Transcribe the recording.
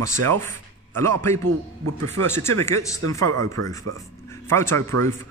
Myself, a lot of people would prefer certificates than photo proof, but photo proof.